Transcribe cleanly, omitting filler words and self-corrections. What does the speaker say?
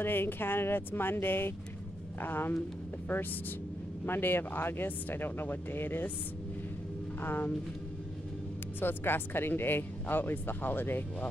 In Canada, it's Monday, the first Monday of August. I don't know what day it is. So it's grass cutting day, always the holiday. Well,